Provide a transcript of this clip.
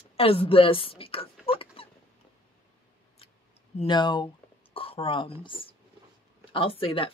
as this, because look, no crumbs. I'll say that.